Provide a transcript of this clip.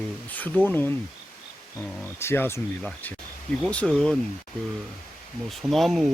수도는 지하수입니다. 이곳은 그 뭐 소나무.